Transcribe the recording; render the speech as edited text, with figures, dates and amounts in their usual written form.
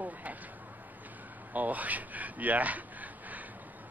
Forehead. Oh, yeah.